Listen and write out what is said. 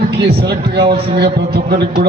Select కావాల్సిందిగా ప్రతి ఒక్కరికి కూడా.